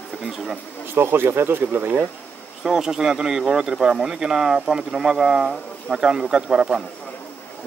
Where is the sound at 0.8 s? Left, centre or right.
Right.